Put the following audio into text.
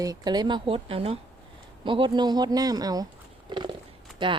ก็เลยมาหดเอาเนาะ มาหดนงหดน้ำเอา กะ